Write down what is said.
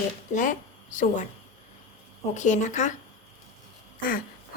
และส่วน โอเคนะคะ